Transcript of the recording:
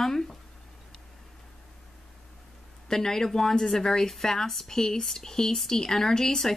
The Knight of Wands is a very fast-paced, hasty energy, so I